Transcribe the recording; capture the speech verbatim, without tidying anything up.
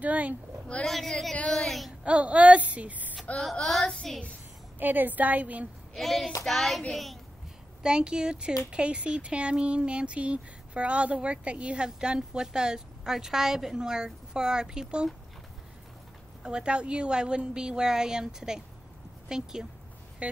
Doing? What is it doing? Oh, Osis. Oh, Osis. It is diving. It is diving. Thank you to Casey, Tammy, Nancy for all the work that you have done with us, our tribe, and our, for our people. Without you, I wouldn't be where I am today. Thank you.